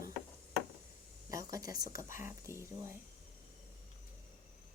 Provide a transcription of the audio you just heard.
เราก็จะสุขภาพดีด้วย